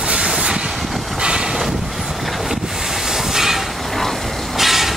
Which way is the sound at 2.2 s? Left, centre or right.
Centre.